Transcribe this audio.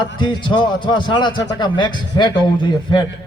5થી 6 અથવા 6.5% max fat હોવું જોઈએ, ફેટ.